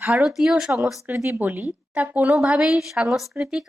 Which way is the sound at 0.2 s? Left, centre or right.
Centre.